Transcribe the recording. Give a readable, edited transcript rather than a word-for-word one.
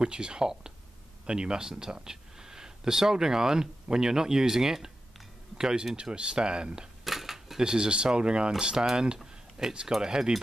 which is hot and you mustn't touch. The soldering iron, when you're not using it, goes into a stand. This is a soldering iron stand. It's got a heavy